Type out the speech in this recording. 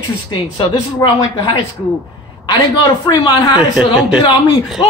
Interesting. So this is where I went to high school. I didn't go to Fremont High, so don't get on me.